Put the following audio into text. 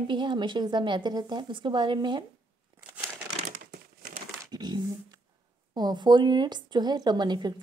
भी है, हमेशा एग्जाम में आते रहते हैं, उसके बारे में है। 4 यूनिट्स जो है रमन इफेक्ट।